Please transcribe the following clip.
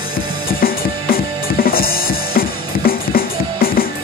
(no speech)